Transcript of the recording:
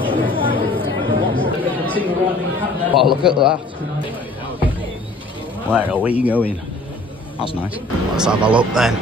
Oh, look at that. Where are we going? That's nice. Let's have a look then.